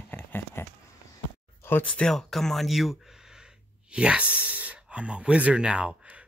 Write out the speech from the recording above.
Hold still. Come on, you. Yes, I'm a wizard now.